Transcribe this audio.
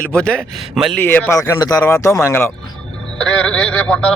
వెళ్ళిపోతే మళ్ళీ ఏ 11 తర్వాత మంగళం. రేపు ఉంటారా?